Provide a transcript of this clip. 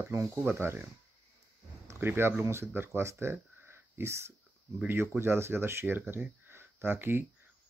आप लोगों को बता रहे हैं। तो कृपया आप लोगों से दरख्वास्त है, इस वीडियो को ज़्यादा से ज़्यादा शेयर करें ताकि।